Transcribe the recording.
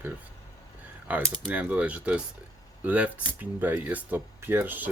A, zapomniałem dodać, że to jest Left Spin Bay. Jest to pierwszy